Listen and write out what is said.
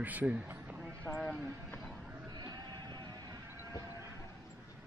See. I saw her on the.